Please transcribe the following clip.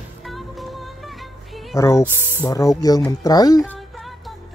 រោគបើរោគយើងមិនត្រូវ។